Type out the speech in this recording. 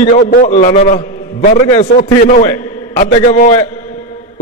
Nyɔ́ɔgbɔ́ɔ nlana na, varɩ́ŋa Ɩsɔ́ɔ tɩɩna wɛ, adɛgɛva wɛ.